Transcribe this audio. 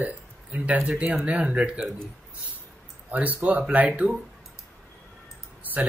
Intensity हमने 100 कर दी और इसको अप्लाई टू।